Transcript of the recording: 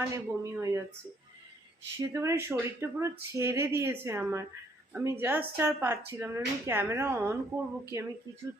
বমি হয়ে যাচ্ছে। সে তো মানে শরীরটা পুরো ছেড়ে দিয়েছে আমার। আমি জাস্ট আর পারছিলাম না, আমি ক্যামেরা অন করবো কি, আমি কিছু।